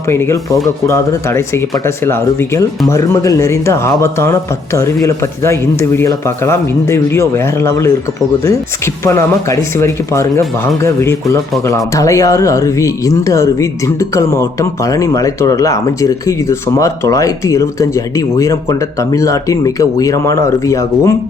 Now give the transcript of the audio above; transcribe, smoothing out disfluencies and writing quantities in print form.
பயணிகள் போகக்கூடாதுன்னு தடை செய்யப்பட்ட சில அருவிகள், மர்மங்கள் நிறைந்த ஆபத்தான 10 அருவிகளை பத்தி தான் இந்த வீடியோல பார்க்கலாம். இந்த வீடியோ வேற லெவலில் இருக்க போகுது. ஸ்கிப் பண்ணாம கடைசி வரைக்கும் பாருங்க. வாங்க வீடியோக்குள்ள போகலாம். தலையாறு அருவி. இந்த அருவி திண்டுக்கல் மாவட்டம் பழனி மலைத்தொடரில் அமைஞ்சிருக்கு. இது சுமார் 975 அடி உயரம் கொண்ட தமிழ்நாட்டின் மிக உயரமான அருவியாகவும்